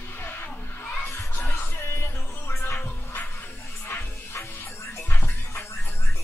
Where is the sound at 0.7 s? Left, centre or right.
Left.